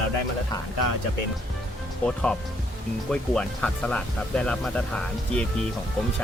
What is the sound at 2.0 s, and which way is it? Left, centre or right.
Speech, centre.